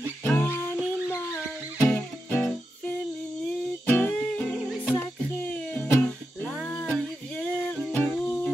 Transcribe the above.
Animal, féminité sacrée, la rivière nous.